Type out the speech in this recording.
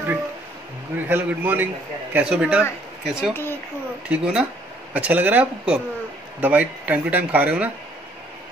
Hello, good morning. कैसे हो बेटा, कैसे हो? ठीक हो ना? अच्छा लग रहा है आपको? दवाई time to time खा रहे हो ना?